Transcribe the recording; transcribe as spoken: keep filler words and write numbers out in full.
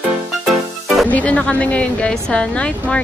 Dito na kami ngayon, guys, sa night market.